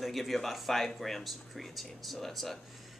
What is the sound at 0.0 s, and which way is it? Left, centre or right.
Speech, centre.